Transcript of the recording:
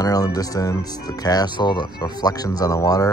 In the distance, the castle, the reflections on the water.